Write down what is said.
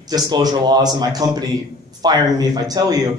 disclosure laws and my company firing me if I tell you.